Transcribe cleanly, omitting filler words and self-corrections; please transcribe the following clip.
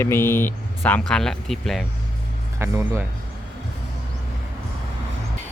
จะมี 3 คันแล้วที่แปลง คันนู้นด้วย